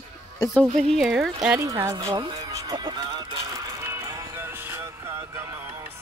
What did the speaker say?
It's over here. Daddy has them.